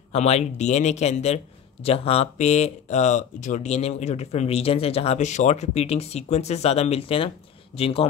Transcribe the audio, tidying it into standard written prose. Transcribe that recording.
हमारी डीएनए के अंदर जहाँ पे जो डीएनए जो डिफरेंट रीजन्स हैं जहाँ पे short repeating sequences ज़्यादा मिलते हैं ना, जिनको हम